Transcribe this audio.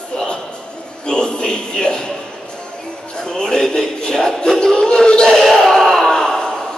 さあ、ゴセイジャー、これで勝ったと思うなよ。